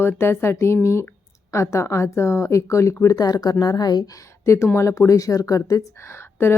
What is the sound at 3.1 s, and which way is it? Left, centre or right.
A woman's voice, left.